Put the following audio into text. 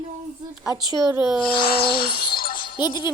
Açıyoruz. 7000.